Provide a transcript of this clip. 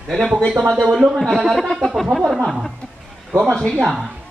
Dele un poquito más de volumen a la garganta, por favor, mamá. ¿Cómo se llama?